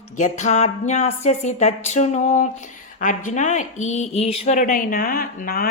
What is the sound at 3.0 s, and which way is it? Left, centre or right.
Speech, left.